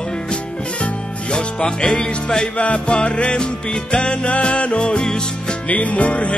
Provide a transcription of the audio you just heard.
Jospa eilispäivää parempi tänään ois, niin murhe.